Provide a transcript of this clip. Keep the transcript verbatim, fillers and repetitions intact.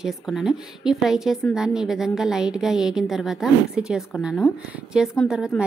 చేసుకున్నాను. ఈ ఫ్రై చేసిన దాన్ని ఈ విధంగా లైట్గా వేగిన తర్వాత మిక్సీ చేసుకున్నాను. చేసుకున్న తర్వాత.